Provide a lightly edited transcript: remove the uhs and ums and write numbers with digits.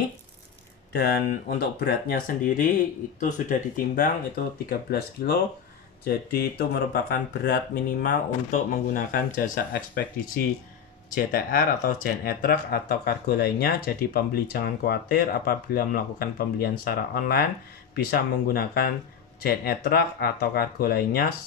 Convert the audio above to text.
Dan untuk beratnya sendiri itu sudah ditimbang itu 13 kilo. Jadi itu merupakan berat minimal untuk menggunakan jasa ekspedisi JTR atau JNE Truck atau kargo lainnya. Jadi pembeli jangan khawatir apabila melakukan pembelian secara online bisa menggunakan JNE Truck atau kargo lainnya.